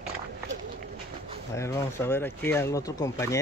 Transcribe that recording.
A ver, vamos a ver aquí al otro compañero.